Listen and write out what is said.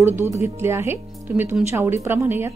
दूध घेतले आहे. तुम्ही तुमच्या आवडीप्रमाणे यात.